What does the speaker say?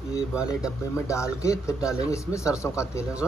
ये वाले डब्बे में डाल के फिर डालेंगे इसमें सरसों का तेल।